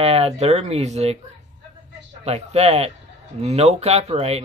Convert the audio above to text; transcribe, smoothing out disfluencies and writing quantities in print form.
Add their music like that, no copyright.